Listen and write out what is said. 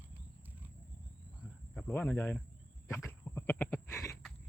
กลับแล้วนะยายนะกลับกันแล้ว